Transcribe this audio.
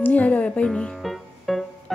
Ini ada apa ini?